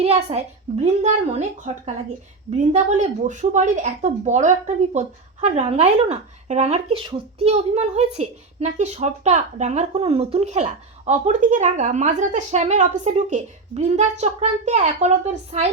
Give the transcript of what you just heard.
ফিরে আসায় বৃন্দার মনে খটকা লাগে। বৃন্দা বলে, বসু বাড়ির এত বড় একটা বিপদ, আর রাঙা এলো না। রাঙার কি সত্যি অভিমান হয়েছে, নাকি সবটা রাঙার কোনো নতুন খেলা? অপরদিকে রাঙা মাঝরাতে শ্যামের অফিসে ঢুকে বৃন্দার চক্রান্তে একলব্যের সাইন।